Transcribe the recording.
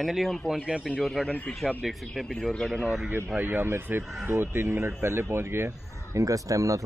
Finally हम पहुंच गए हैं पिंजौर गार्डन। पीछे आप देख सकते हैं पिंजौर गार्डन, और ये भाई यहाँ मेरे से 2-3 मिनट पहले पहुंच गए हैं। इनका स्टेमिना।